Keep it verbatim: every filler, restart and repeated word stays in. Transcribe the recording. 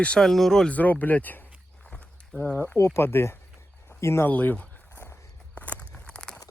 Вирішальну роль зроблять е, опади і налив.